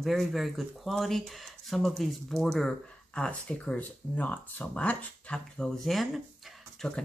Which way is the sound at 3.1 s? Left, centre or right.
Left.